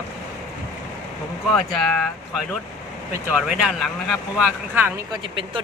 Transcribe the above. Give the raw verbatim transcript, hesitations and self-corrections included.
ผมก็จะถอยรถไปจอดไว้ด้านหลังนะครับ เพราะว่าข้างๆนี่ก็จะเป็นต้น